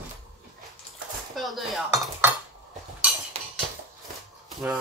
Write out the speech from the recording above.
Födde jag.